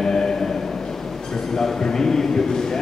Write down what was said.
Foi fundado por mim e pelo Guilherme.